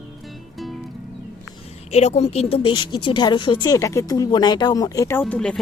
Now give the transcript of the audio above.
এরকম কিন্তু বেশ কিছু ঢ্যাঁড়স হচ্ছে, এটাকে তুলবো না, এটাও তুলে।